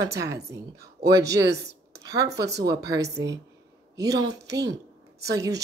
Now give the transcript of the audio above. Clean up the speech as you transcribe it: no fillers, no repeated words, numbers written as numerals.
Traumatizing or just hurtful to a person, you don't think. So you